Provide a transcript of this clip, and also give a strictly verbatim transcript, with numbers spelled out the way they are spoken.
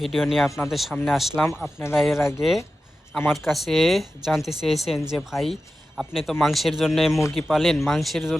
Video নিয়ে আপনাদের সামনে আসলাম। আপনারা এর আগে আমার কাছে জানতে চেয়েছেন যে ভাই, আপনি তো মাংসের জন্য মুরগি পালেন, মাংসের জন্য।